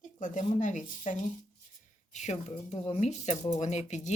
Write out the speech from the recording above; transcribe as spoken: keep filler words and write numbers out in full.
І кладемо на відстані, щоб було місце, бо вони підійдуть.